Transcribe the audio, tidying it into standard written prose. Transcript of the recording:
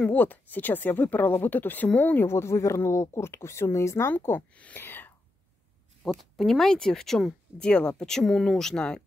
Вот, сейчас я выпорола вот эту всю молнию, вот вывернула куртку всю наизнанку. Вот понимаете, в чем дело, почему нужно?